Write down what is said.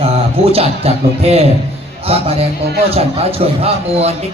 ผู้จัดจากกรุงเทพพระประแดงโปรโมชั่นป้าช่วยผ้ามวล